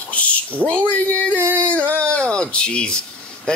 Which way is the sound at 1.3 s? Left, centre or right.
Right.